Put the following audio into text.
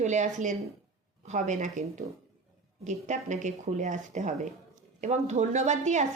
চলে আসলেন হবে না কিন্তু, গেটটা আপনাকে খুলে আসতে হবে এবং ধন্যবাদ দিয়ে।